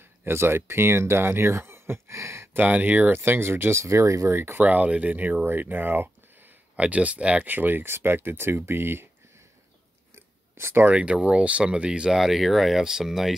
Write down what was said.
As I pan down here, things are just very, very crowded in here right now. I just actually expected to be starting to roll some of these out of here. I have some nice